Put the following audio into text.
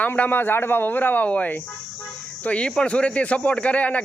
ગામડામાં ઝાડવા વવરાવા હોય તો એ પણ સુરતથી સપોર્ટ કરે અને.